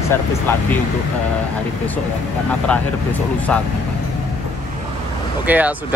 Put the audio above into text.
Servis lagi untuk hari besok ya, karena terakhir besok lusa teman-teman. Oke ya, sudah.